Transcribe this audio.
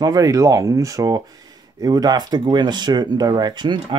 Not very long, so it would have to go in a certain direction.